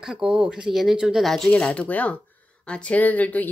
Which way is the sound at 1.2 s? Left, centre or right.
Centre.